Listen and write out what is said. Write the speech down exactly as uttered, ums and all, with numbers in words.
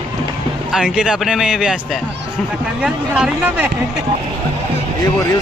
अंकित अपने में ही व्यस्त है। ये वो।